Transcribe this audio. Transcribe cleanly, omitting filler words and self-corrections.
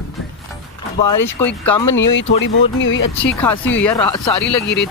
बारिश कोई कम नहीं हुई, थोड़ी बहुत नहीं हुई, अच्छी खासी हुई है, रात सारी लगी रही।